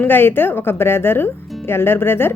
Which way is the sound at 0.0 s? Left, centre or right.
Left.